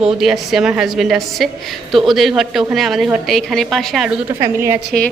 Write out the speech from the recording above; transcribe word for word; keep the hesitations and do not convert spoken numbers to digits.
বৌদি আসছে, আমার হাজব্যান্ড আসছে। তো ওদের ঘরটা ওখানে, আমাদের ঘরটা এখানে। পাশে আরও দুটো ফ্যামিলি আছে।